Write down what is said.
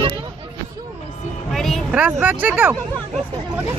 Raz, dwa, trzy, go!